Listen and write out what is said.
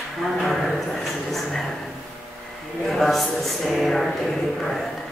on earth as it is in heaven. Give us this day our daily bread.